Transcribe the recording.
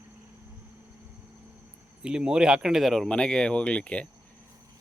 ಇಲ್ಲಿ ಮೋರಿ ಹಾಕೊಂಡಿದ್ದಾರೆ ಅವ್ರು ಮನೆಗೆ ಹೋಗಲಿಕ್ಕೆ.